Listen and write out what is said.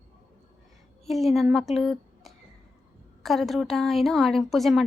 ಇಲ್ಲಿ ನನ್ನ ಮಕ್ಕಳು ಕರೆದ್ರು ಊಟ ಏನೋ ಪೂಜೆ.